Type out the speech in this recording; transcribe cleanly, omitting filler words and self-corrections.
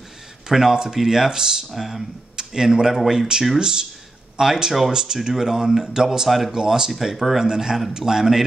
Print off the PDFs in whatever way you choose. I chose to do it on double-sided glossy paper and then had it laminated.